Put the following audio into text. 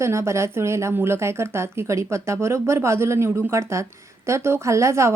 ना बऱ्याच वेळेला मुलं काय करतात की कढीपत्ता बरोबर बाजूला निवडून काढतात, तर तो खाल्ला जावा.